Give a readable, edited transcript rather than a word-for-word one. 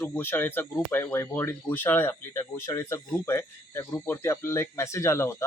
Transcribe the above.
गोशाळेचा group आहे, वैभववाडीत गोशाळा आहे आपली, त्या गोशाळेचा ग्रुप आहे. त्या ग्रुपवरती आपल्याला एक मेसेज आला होता.